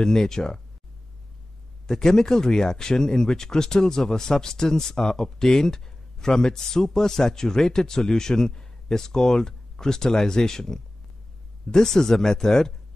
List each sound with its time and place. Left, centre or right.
0.0 s speech: centre
1.9 s speech: centre